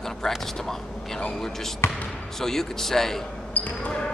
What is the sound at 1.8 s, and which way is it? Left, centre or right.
Speech, left.